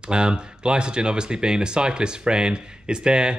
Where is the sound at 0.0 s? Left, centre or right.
Right.